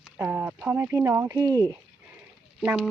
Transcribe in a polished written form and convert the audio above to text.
พ่อแม่พี่น้องที่ นำ